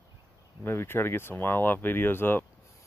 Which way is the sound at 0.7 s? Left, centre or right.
Left.